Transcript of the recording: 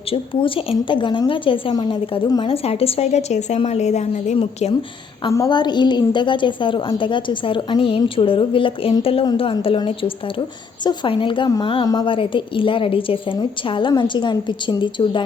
పూజ ఎంత ఘనంగా చేశామన్నది కాదు, మనం సాటిస్ఫైగా చేసామా లేదా అన్నదే ముఖ్యం. అమ్మవారు వీళ్ళు ఇంతగా చేశారు అంతగా చేశారు అని ఏం చూడరు, వీళ్ళకు ఎంతలో ఉందో అంతలోనే చూస్తారు. సో ఫైనల్గా మా అమ్మవారు అయితే ఇలా రెడీ చేశాను. చాలా మంచిగా అనిపించింది చూడ్డానికి.